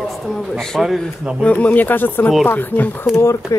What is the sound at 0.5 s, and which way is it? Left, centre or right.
Speech, centre.